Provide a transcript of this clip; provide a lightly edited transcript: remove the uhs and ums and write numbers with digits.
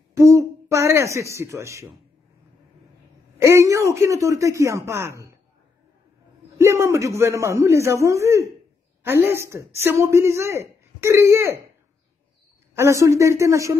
Pour parer à cette situation. Et il n'y a aucune autorité qui en parle. Les membres du gouvernement, nous les avons vus à l'Est se mobiliser, crier à la solidarité nationale.